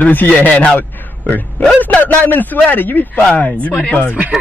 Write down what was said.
Let me see your hand how. Well, it's not even sweaty. You be fine. You be fine.